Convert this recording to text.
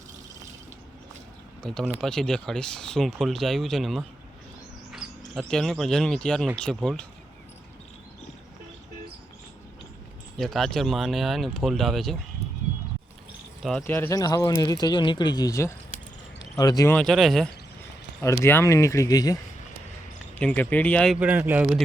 પછી તમને પછી દેખાડીશ શું ફોલ્ટ આવ્યું છે ને એમાં. અત્યારે નહીં પણ જન્મી ત્યારનું જ છે ફોલ્ટ. એક આચરમાં આને આને ફોલ્ટ આવે છે. તો અત્યારે છે ને હવાની રીતે જો નીકળી ગઈ છે, અડધીમાં ચરે છે, અડધી આમની નીકળી ગઈ છે. કેમ કે પેઢી આવી પડે ને એટલે હવે બધી.